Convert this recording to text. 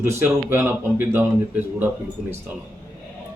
దృశ్య రూపేణ పంపిద్దామని చెప్పేసి కూడా పిలుపునిస్తున్నాం.